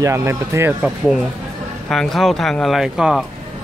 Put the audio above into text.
ยานในประเทศปรับปรุง ทางเข้าทางอะไรก็